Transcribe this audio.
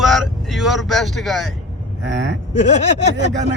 You are best guy. हैं? ये गाना।